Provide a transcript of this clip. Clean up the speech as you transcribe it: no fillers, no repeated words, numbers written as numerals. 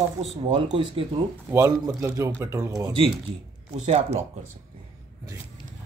आप उस वॉल को इसके थ्रू, वॉल मतलब जो पेट्रोल का वॉल। जी जी, उसे आप लॉक कर सकते हैं। जी।